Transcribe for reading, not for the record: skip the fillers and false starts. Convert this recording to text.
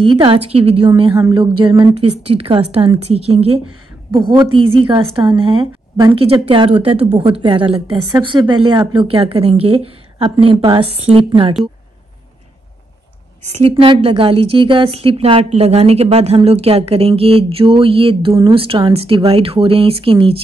आज की वीडियो में हम लोग German twisted cast on सीखेंगे। बहुत इजी कास्ट on है, बन के जब तैयार होता है तो बहुत प्यारा लगता है। सबसे पहले आप लोग क्या करेंगे, अपने पास स्लिप not लगा लीजिएगा। स्लिप not लगाने के बाद हम लोग क्या करेंगे, जो ये दोनों स्ट्रांड्स डिवाइड हो रहे हैं इसके नीचे।